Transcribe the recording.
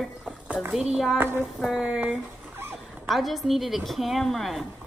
a videographer. I just needed a camera.